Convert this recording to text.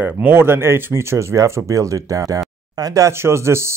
More than 8 meters, we have to build it down. And that shows this.